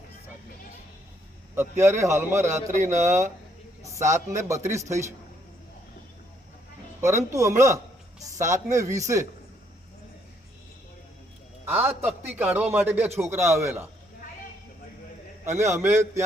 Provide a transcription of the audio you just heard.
અત્યારે હાલમાં રાત્રિના 7:32 થઈ છે, પરંતુ હમણાં 7:20 આ તકતી કાઢવા માટે બે છોકરા આવેલા અને અમે ત્યાં.